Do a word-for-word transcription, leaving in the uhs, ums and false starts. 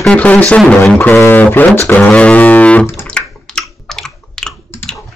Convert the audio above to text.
Be playing some Minecraft. Let's go.